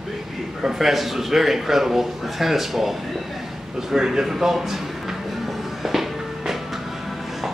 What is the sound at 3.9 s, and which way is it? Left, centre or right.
Speech, centre.